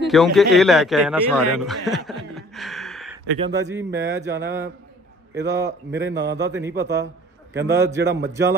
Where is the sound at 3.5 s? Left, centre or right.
Centre.